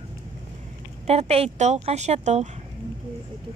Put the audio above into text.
38 to. Kasya to. Hindi, ito.